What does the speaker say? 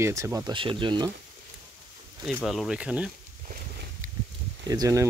গিয়েছে বাতাসের জন্য এই বালুর এখানে। এই জন্য।